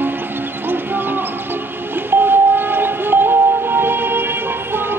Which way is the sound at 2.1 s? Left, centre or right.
Right.